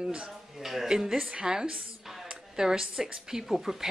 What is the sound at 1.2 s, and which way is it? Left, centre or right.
Speech, right.